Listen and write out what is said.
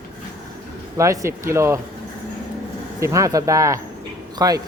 110 กิโล 15 สัปดาห์ ค่อย